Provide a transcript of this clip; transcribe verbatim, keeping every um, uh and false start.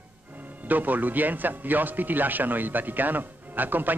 Dopo l'udienza, gli ospiti lasciano il Vaticano accompagnati.